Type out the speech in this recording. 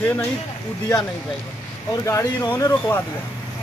थे नहीं, वो दिया नहीं ड्राइवर, और गाड़ी इन्होंने रुकवा दिया।